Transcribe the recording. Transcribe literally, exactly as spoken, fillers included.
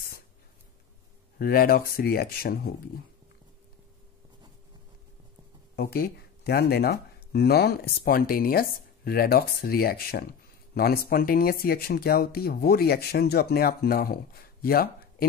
Redox reaction होगी। Okay, ध्यान देना, non spontaneous redox reaction. Non spontaneous reaction क्या होती है? वो रिएक्शन जो अपने आप ना हो या।